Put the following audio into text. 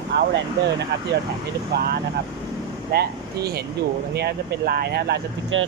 Outlander นะครับที่เราแถมให้ลูกค้านะครับ และที่เห็นอยู่ตรงนี้จะเป็นลายนะลายสติกเกอร์